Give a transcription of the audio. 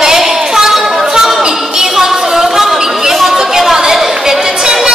성민기 선수께서는 매트 7만.